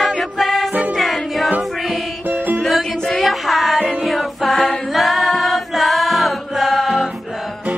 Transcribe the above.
Up your plans and then you're free. Look into your heart and you'll find love, love, love, love.